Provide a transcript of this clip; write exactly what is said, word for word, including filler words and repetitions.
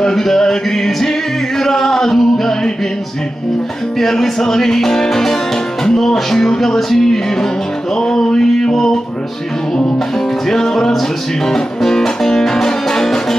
Когда грязи радугой бензин, первый соловей ночью голосил, кто его просил, где набраться сил.